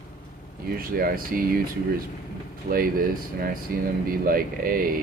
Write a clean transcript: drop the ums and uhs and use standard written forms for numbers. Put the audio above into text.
Usually I see YouTubers play this and I see them be like, hey,